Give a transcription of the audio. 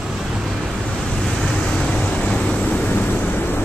(no speech)